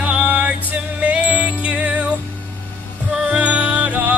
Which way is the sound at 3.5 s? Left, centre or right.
Right.